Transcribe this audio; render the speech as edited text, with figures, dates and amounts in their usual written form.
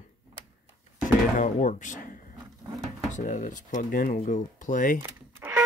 Show you how it works. So now that it's plugged in, we'll go play.